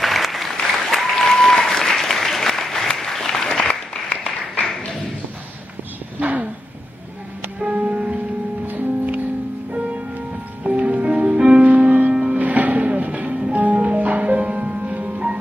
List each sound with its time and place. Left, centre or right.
0.0 s applause: centre
6.1 s a sound: right
7.6 s music: right
8.6 s music: right
10.6 s music: right
11.3 s music: right
11.6 s music: right
12.1 s music: right
12.4 s music: right